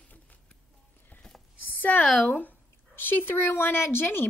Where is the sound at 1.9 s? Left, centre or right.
Left.